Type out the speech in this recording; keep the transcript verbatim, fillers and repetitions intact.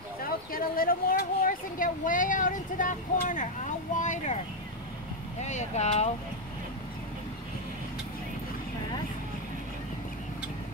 So get a little more horse and get way out into that corner, out wider. There you go. Press.